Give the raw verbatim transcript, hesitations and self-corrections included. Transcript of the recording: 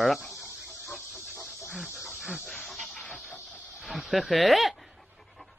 了。嘿嘿。